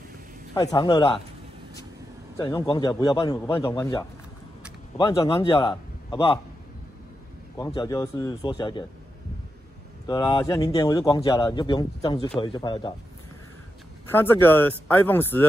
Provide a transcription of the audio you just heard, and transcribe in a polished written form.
太长了啦，叫你用广角不要，我帮你转广角，我帮你转广角了，好不好？广角就是缩小一点。对啦，现在0.5就广角了，你就不用这样子就可以就拍得到。它这个 iPhone 12。